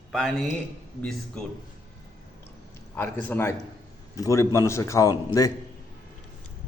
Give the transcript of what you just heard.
পানি, বিস্কুট, আর কিছু নাই। গরিব মানুষের খাওয়ান দে।